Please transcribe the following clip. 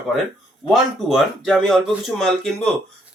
করেন 1 to 1, যে আমি অল্প কিছু মাল কিনবো।